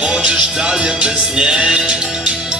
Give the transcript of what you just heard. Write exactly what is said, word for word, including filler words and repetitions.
Pođeš dalje bez nje.